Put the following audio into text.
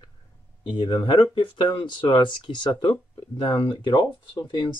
I den här uppgiften så har jag skissat upp den graf som finns.